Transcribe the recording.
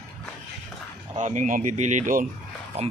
Maraming mabibili doon.